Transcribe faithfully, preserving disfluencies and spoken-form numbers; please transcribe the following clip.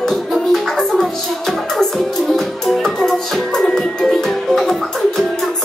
Eat me, I was somebody shit, I was speaking me. I got shit when I pick the beat. I love my.